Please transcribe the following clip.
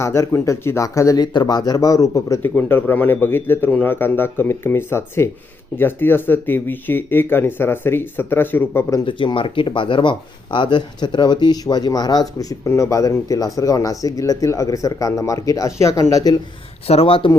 1000 क्विंटलची दाखल झाली. तर बाजारभाव रुपये प्रति क्विंटलप्रमाणे बघितले तर उन्हाळा कांदा कमीत कमी 700, जास्तीत जास्त 2301 आणि सरासरी 1700 रुपयापर्यंतचे मार्केट बाजारभाव आज छत्रपती शिवाजी महाराज कृषी उत्पन्न बाजार समिती, लासलगाव, नाशिक जिल्ह्यातील अग्रेसर कांदा मार्केट, आशिया खंडातील सर्वात.